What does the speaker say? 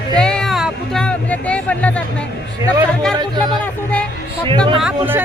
ते पुतळा म्हणजे ते बनलं जात नाही. तर सरकार कुठलं पण असू दे, फक्त महापुरुषांना.